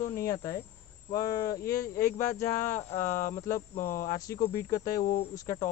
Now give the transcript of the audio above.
तो नहीं आता है, पर ये एक बात जहाँ मतलब आरसी को बीट करता है वो उसका टॉप।